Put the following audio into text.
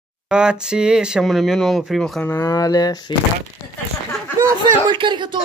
Ragazzi, siamo nel mio nuovo primo canale, figa. No, fermo il caricatore!